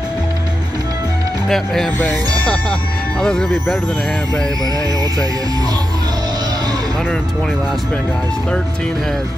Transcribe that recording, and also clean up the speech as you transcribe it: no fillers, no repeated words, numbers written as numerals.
Yep, hand pay. I thought it was going to be better than a hand pay, but hey, we'll take it. 120 last spin, guys. 13 heads.